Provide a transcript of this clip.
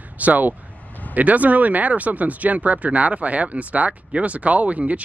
So it doesn't really matter if something's gen prepped or not. If I have it in stock, give us a call. We can get